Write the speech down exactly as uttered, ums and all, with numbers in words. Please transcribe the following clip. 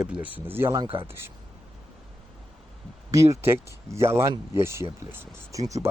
Yaşayabilirsiniz. Yalan kardeşim. Bir tek yalan yaşayabilirsiniz. Çünkü